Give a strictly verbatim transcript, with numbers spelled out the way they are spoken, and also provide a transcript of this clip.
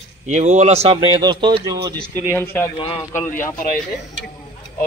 ये वो वाला सांप नहीं है दोस्तों जो जिसके लिए हम शायद वहाँ कल यहाँ पर आए थे। और।